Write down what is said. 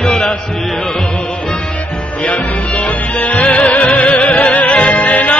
Oración y al mundo diré.